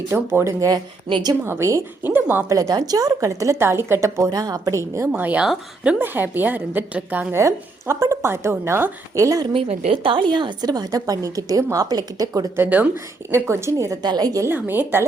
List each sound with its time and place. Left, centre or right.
0.1 s a woman's voice: right
2.0 s a woman's voice: right
2.5 s a woman's voice: right
5.2 s a woman's voice: centre
7.3 s a woman's voice: right
10.0 s a woman's voice: right
12.6 s a woman's voice: centre
13.3 s a woman's voice: right
14.0 s a woman's voice: right
14.4 s a woman's voice: right